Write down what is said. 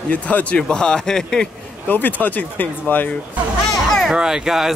You touch, you buy. Don't be touching things, Mayu. Alright guys,